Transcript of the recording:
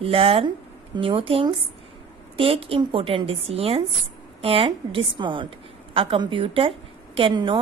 Learn new things, take important decisions and respond. A computer cannot.